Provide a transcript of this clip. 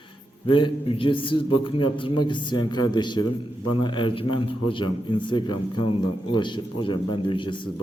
Ve ücretsiz bakım yaptırmak isteyen kardeşlerim bana Ercüment Hocam Instagram kanalından ulaşıp hocam ben de ücretsiz